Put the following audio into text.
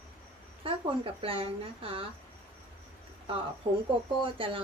ถ้าคนกับแปรงนะคะ ผงโกโก้จะละ